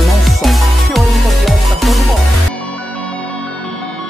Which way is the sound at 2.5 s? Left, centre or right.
Left.